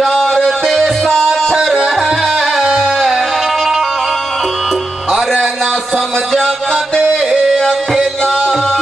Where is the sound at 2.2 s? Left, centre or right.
Centre.